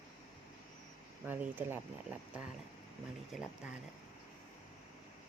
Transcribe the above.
มารีจะหลับแล้วหลับตาแล้ว มารีจะหลับตาแล้ว